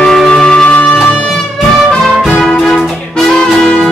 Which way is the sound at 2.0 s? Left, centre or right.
Centre.